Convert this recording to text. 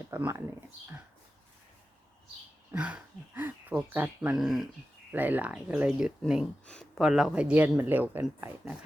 ประมาณนี้ โฟกัสมันหลาย ๆ ก็เลยหยุดนิ่งพอเราขยื่นมันเร็วเกินไปนะคะ